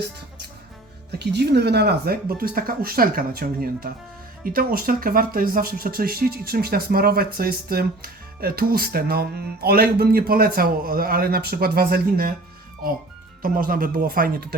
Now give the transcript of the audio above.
Jest taki dziwny wynalazek, bo tu jest taka uszczelka naciągnięta. I tą uszczelkę warto jest zawsze przeczyścić i czymś nasmarować, co jest tłuste. No, oleju bym nie polecał, ale na przykład wazelinę, o, to można by było fajnie tutaj.